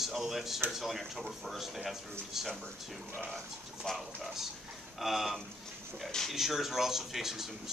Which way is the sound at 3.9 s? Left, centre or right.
Centre.